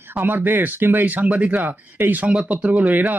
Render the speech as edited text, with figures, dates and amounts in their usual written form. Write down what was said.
আমার দেশ কিংবা এই সাংবাদিকরা, এই সংবাদপত্রগুলো, এরা।